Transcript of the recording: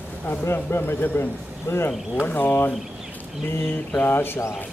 เบื้องไม่ใช่เบื้องหัวนอน มีปราสาท